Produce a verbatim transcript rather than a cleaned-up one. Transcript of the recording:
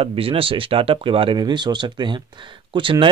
Business startup के बारे में भी सोच सकते हैं। कुछ नया।